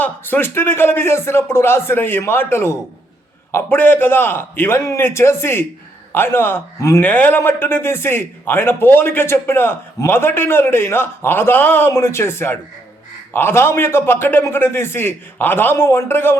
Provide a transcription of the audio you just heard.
సృష్టిని కలుగజేసినప్పుడు రాసిన ఈ మాటలు. అప్పుడే కదా ఇవన్నీ చేసి ఆయన నేల మట్టిని తీసి ఆయన పోలిక చెప్పిన మొదటి నరుడైన ఆదామును చేశాడు. ఆదాము యొక్క పక్కటెముకను తీసి ఆదాము ఒంటరిగా.